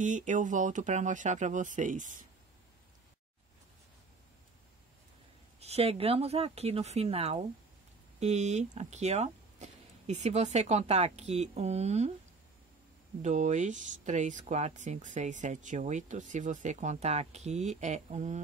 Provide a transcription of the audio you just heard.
E eu volto para mostrar para vocês. Chegamos aqui no final e aqui, ó. E se você contar aqui 1, 2, 3, 4, 5, 6, 7, 8. Se você contar aqui é 1,